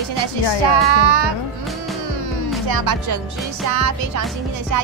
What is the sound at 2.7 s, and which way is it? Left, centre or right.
Speech, right.